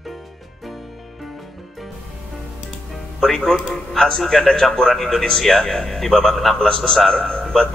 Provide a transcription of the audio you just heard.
Berikut hasil ganda campuran Indonesia di babak 16 besar.